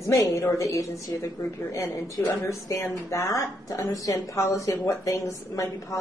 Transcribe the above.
Made, or the agency or the group you're in, and to understand that, to understand policy of what things might be